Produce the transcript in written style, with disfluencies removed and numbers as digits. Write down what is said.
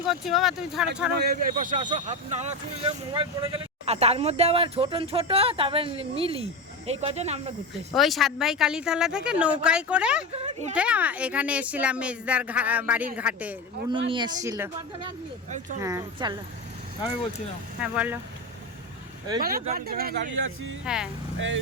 করছি বাবা, তুমি ছাড়ো ছাড়ো। এই পাশে আসো, হাত নাড়া চুলে মোবাইল পড়ে গেলে। আর তার মধ্যে আবার ছোটন ছোট, তারপরে মিলি, এই কজন আমরা ঘুরতে এসেছি। ওই সাত ভাই কালীতলা থেকে নৌকায় করে উঠে এখানে এসেছিলাম মেজদার বাড়ির ঘাটে, বুনু নিয়ে এসেছিল। হ্যাঁ চলো। আমি বলছি না। হ্যাঁ বলো। এই যে আমি যেখানে দাঁড়িয়ে আছি, হ্যাঁ। এই।